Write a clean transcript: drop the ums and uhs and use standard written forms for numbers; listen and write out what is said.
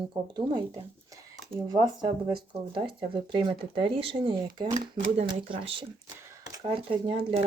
Обдумайте, і у вас все обов'язково вдасться, ви приймете те рішення, яке буде найкраще. Карта дня для